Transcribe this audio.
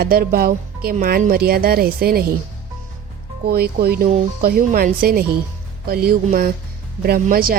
આદરભાવ કે માન મર્યાદા રહેશે નહીં. કોઈ કોઈનું કહ્યું માનશે નહીં. કલિયુગમાં બ્રહ્મચારી.